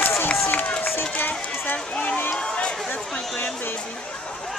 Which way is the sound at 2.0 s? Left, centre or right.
Left.